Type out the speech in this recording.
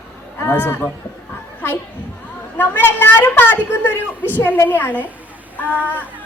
Hi Safa. Hi. നമ്മളെല്ലാവരും ബാധിക്കുന്ന ഒരു വിഷയം തന്നെയാണ്.